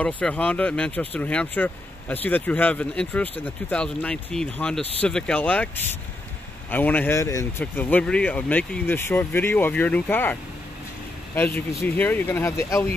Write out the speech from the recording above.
AutoFair Honda in Manchester, New Hampshire. I see that you have an interest in the 2019 Honda Civic LX. I went ahead and took the liberty of making this short video of your new car. As you can see here, you're going to have the